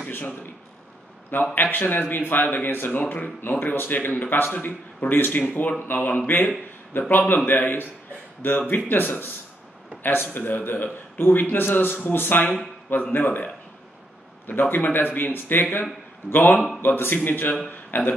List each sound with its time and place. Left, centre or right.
1.3 s speech: left
10.3 s speech: left
14.5 s a man's voice: left
16.5 s speech: centre
16.8 s a man's voice: left